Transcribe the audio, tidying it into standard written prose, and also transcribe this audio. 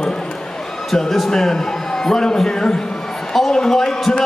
To this man right over here, all in white tonight.